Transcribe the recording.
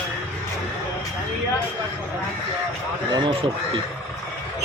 Ganashakti.